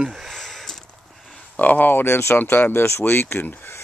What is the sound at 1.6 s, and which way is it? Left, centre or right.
Speech, left.